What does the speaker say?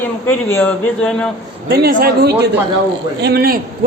એમ કરવી. હવે બીજું એમ તમે સાહેબ શું કીધું? કોર્ટમાં જવું પડે. એમ નહીં.